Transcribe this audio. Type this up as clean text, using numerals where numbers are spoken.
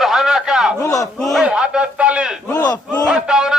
হয় না কা? গোলাপ ফুল। এই হাতের তালি। গোলাপ ফুল। দাও না।